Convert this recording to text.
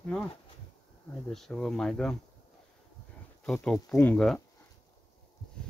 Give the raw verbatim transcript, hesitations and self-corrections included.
Nu? Haideți să vă mai dăm tot o pungă.